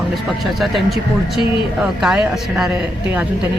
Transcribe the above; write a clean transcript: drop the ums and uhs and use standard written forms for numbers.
काँग्रेस पक्षाचा. त्यांची पुढची काय असणार आहे ते अजून त्यांनी.